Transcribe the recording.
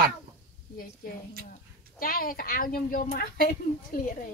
និយាយចេះចែកៅខ្ញុំយកមកឲ្យឆ្លៀតទេ។